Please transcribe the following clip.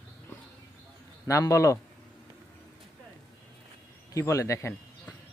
নাম বলো। কি বলে দেখেন।